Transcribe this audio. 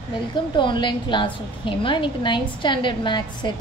Welcome to online class with Hema. இன்னைக்கு 9th standard maths set.